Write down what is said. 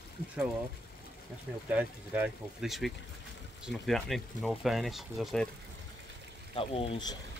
So that's my update for today, or for this week. There's nothing happening, in all fairness, as I said. That wall's